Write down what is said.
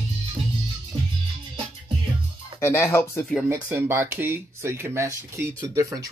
And that helps if you're mixing by key, so you can match the key to different